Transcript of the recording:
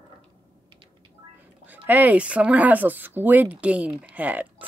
Hey, someone has a Squid Game pet.